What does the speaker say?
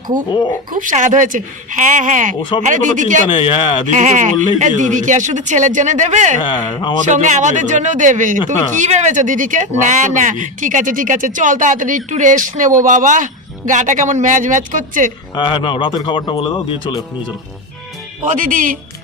খুব খুব স্বাদ হয়েছে। হ্যাঁ হ্যাঁ। আরে ওসব নিয়ে কোনো দিদিকে চিন্তা নেই, হ্যাঁ, দিদিকে বললেই দিয়ে দেবে। দিদিকে আর শুধু ছেলের জন্য দেবে, হ্যাঁ, আমাদের জন্য সঙ্গে আমাদের দিয়ে দেবে। জন্যও দেবে। তুমি কি ভেবেছো দিদিকে? না না, নাকি? ঠিক আছে ঠিক আছে, চল তাড়াতাড়ি একটু রেস্ট নেবো বাবা, গাটা কেমন ম্যাচ ম্যাচ করছে। হ্যাঁ হ্যাঁ, নাও রাতের খাবারটা বলে দাও, দিয়ে চলে নিয়ে চলো। ও দিদি।